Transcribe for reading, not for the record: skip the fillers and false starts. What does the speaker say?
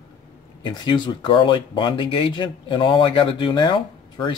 Infused with garlic bonding agent, and all I got to do now, it's very